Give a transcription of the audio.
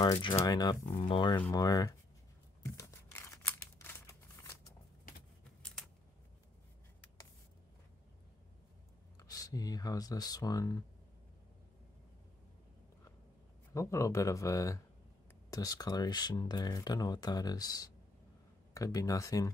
Are drying up more and more. Let's see, how's this one? A little bit of a discoloration there. Don't know what that is. Could be nothing.